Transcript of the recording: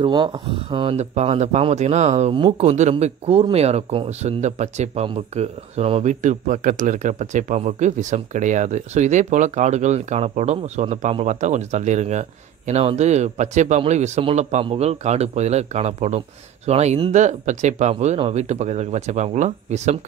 அந்த பாம்பு பார்த்திங்கன்னா மூக்கு வந்து ரொம்ப கூர்மையாக இருக்கும். ஸோ இந்த பச்சை பாம்புக்கு, ஸோ நம்ம வீட்டு பக்கத்தில் இருக்கிற பச்சை பாம்புக்கு விஷம் கிடையாது. ஸோ இதே போல் காடுகள் காணப்படும். ஸோ அந்த பாம்பை பார்த்தா கொஞ்சம் தள்ளிடுங்க. ஏன்னா வந்து பச்சை பாம்புலேயும் விஷமுள்ள பாம்புகள் காடு பகுதியில் காணப்படும். ஸோ ஆனால் இந்த பச்சை பாம்பு நம்ம வீட்டு பக்கத்தில் இருக்கிற பச்சை பாம்புலாம் விஷம்.